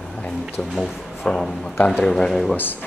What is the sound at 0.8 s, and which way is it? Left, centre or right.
Speech, centre.